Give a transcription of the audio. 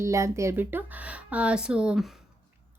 ಇಲ್ಲ ಅಂತ ಹೇಳ್ಬಿಟ್ಟು. ಸೊ.